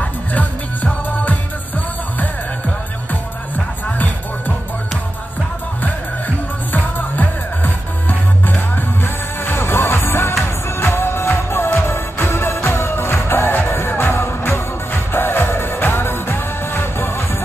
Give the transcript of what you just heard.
완전 미쳐버리는 선어해. 근육보다 사상이 울퉁불퉁한 선어해. 그런 선어해. 아름다워 사랑스러워 그래 너, 그래 바로 너. 아름다워.